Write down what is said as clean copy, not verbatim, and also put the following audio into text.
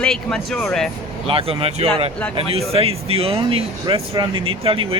Lake Maggiore. Lago Maggiore. And you Lago Maggiore. Say it's the only restaurant in Italy.